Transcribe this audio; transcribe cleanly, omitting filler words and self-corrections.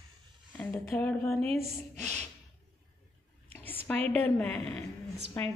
And the third one is Spider-Man.